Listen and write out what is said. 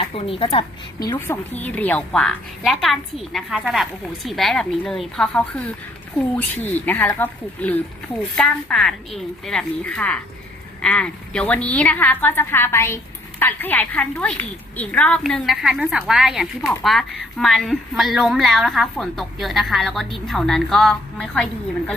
ตัวนี้ก็จะมีรูปทรงที่เรียวกว่า และการฉีกนะคะจะแบบโอ้โหฉีกไปได้แบบนี้เลย เพราะเขาคือภูฉีกนะคะ แล้วก็ภูหรือภูก้างปลานั่นเองเป็นแบบนี้ค่ะ เดี๋ยววันนี้นะคะก็จะพาไปตัดขยายพันธุ์ด้วยอีกรอบนึงนะคะ เนื่องจากว่าอย่างที่บอกว่ามันล้มแล้วนะคะ ฝนตกเยอะนะคะ แล้วก็ดินแถวนั้นก็ไม่ค่อยดีมันก็